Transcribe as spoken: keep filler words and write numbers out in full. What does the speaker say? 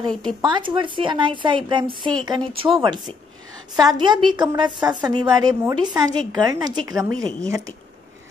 રહેતી પાંચ વર્ષીય અનાઈસા ઇબ્રાહિમ શેખ અને છ વર્ષીય સાદિયા બી કમરત શાહ શનિવારે મોડી સાંજે ઘર નજીક રમી રહી હતી.